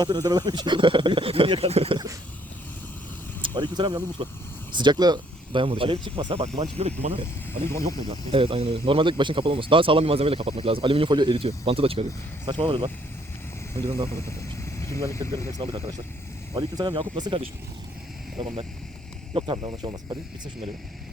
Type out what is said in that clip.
Özleme vermemiş. Büyük yakan. Aleykümselam yalnız Mustafa. Sıcaklığa dayanmadı şimdi. Alev çıkmasa bak duman çıkıyor ve dumanı alev dumanı yok mu oluyor? Evet, aynen öyle. Normalde başın kapalı olması. Daha sağlam bir malzemeyle kapatmak lazım. Alüminyum folyo eritiyor. Bantı da çıkarıyor. Saçmalama lan. Önceden daha fazla kapatmış. Bütün güvenlik tedbirlerimizin hepsini aldık arkadaşlar. Aleykümselam Yakup, nasılsın kardeşim? Tamam ben. Yok tamam şey olmaz. Hadi bitsin şunları.